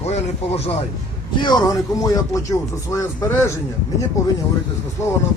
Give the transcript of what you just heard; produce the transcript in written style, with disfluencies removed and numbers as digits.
Кого я не поважаю. Ті органи, кому я плачу за своє збереження, мені повинні говорити за слово на.